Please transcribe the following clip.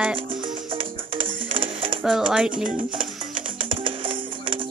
For lightning.